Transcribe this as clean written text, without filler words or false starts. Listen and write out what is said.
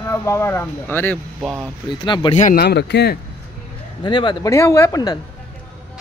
बाबा रामदेव। अरे बाप रे, इतना बढ़िया नाम रखे हैं। धन्यवाद। बढ़िया हुआ है पंडाल।